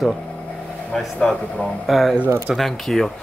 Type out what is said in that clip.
Mai stato pronto. Esatto, neanch'io.